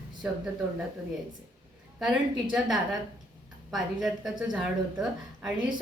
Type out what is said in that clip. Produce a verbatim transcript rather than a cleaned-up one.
शब्द तोंडातून यायचे, कारण तिच्या दारात पारिजातकाचं झाड होतं आणि.